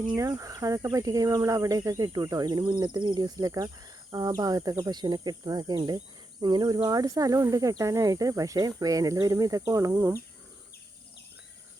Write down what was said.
പിന്നെ അതൊക്കെ പറ്റി കഴിയുമ്പോൾ നമ്മൾ അവിടെയൊക്കെ കെട്ടും കേട്ടോ. ഇതിന് മുന്നത്തെ വീഡിയോസിലൊക്കെ ആ ഭാഗത്തൊക്കെ പശുവിനെ കെട്ടുന്നതൊക്കെ ഉണ്ട്. ഇങ്ങനെ ഒരുപാട് സ്ഥലമുണ്ട് കെട്ടാനായിട്ട്. പക്ഷേ വേനൽ വരുമ്പോൾ ഇതൊക്കെ ഉണങ്ങും.